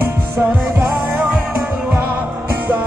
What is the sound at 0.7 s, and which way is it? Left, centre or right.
Music, centre.